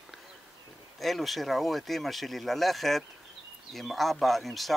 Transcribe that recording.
אלו שראו את אימא שלי ללכת עם אבא, עם סבא.